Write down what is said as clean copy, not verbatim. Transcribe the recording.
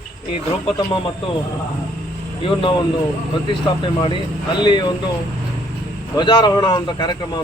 ಈ ದ್ರೌಪದಮ್ಮ ಮತ್ತು ಇವ್ರನ್ನ ಒಂದು ಪ್ರತಿಷ್ಠಾಪನೆ ಮಾಡಿ ಅಲ್ಲಿ ಒಂದು ಧ್ವಜಾರೋಹಣ ಅಂತ ಕಾರ್ಯಕ್ರಮ.